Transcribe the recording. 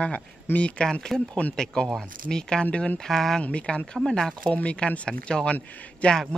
มีการเคลื่อนพลแต่ก่อน มีการเดินทาง มีการคมนาคม มีการสัญจรจาก